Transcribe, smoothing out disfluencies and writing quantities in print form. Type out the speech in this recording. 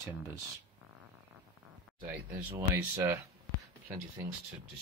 Timbers. There's always plenty of things to